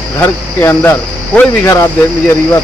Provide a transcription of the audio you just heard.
घर के अंदर कोई भी घर आप देख लीजिए, रीवा।